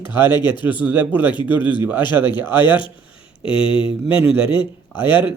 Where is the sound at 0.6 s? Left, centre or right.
Centre.